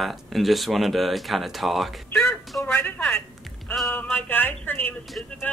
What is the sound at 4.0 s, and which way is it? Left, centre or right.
Speech, left.